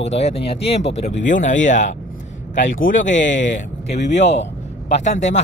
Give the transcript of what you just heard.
Porque todavía tenía tiempo, pero vivió una vida, calculo que vivió bastante más.